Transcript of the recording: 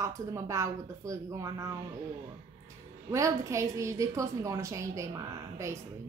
Talk to them about what the fuck is going on, or whatever the case is, this person gonna change their mind, basically.